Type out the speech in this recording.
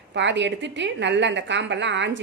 பாதி எடுத்துட்டு நல்லா அந்த காம்பெல்லாம் ஆஞ்சி.